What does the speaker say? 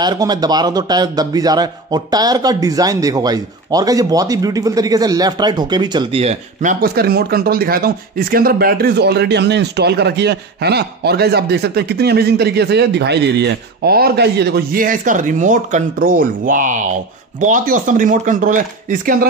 Tyre को मैं दबा रहा हूं तो टायर दब भी जा रहा है। और टायर का डिजाइन देखो गाइस, और गाइस ये बहुत ही ब्यूटीफुल तरीके से लेफ्ट राइट होके भी चलती है। मैं आपको इसका रिमोट कंट्रोल दिखाता हूं। इसके अंदर बैटरीज ऑलरेडी हमने इंस्टॉल कर रखी है, है ना। और गाइस आप देख सकते हैं कितनी अमेजिंग तरीके से ये दिखाई दे रही है। और गाइस ये देखो, ये है इसका remote control. वाह, बहुत ही awesome remote control है। इसके अंदर।